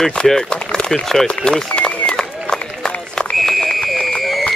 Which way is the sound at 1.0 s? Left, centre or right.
Centre.